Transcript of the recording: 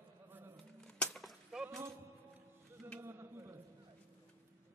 Stop! 3-0 dla Kuby.